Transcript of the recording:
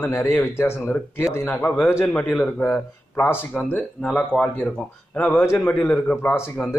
நிறைய வித்தியாசங்கள் இருக்குது. பார்த்தீங்கன்னாக்கா வெர்ஜன் மெட்டீரியல் இருக்கிற பிளாஸ்டிக் வந்து நல்லா குவாலிட்டி இருக்கும். ஏன்னா வெர்ஜன் மெட்டீரியல் இருக்கிற பிளாஸ்டிக் வந்து.